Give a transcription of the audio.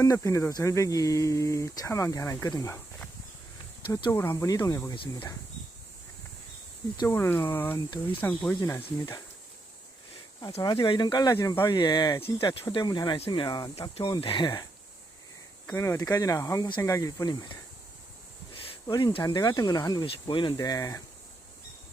건너편에도 절벽이 참한 게 하나 있거든요. 저쪽으로 한번 이동해 보겠습니다. 이쪽으로는 더 이상 보이진 않습니다. 아, 도라지가 이런 깔라지는 바위에 진짜 초대문이 하나 있으면 딱 좋은데 그건 어디까지나 황구 생각일 뿐입니다. 어린 잔대 같은 거는 한두 개씩 보이는데.